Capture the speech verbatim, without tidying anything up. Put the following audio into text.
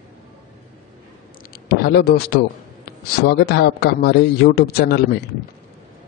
Hello दोस्तों, स्वागत है आपका हमारे यूट्यूब चैनल में।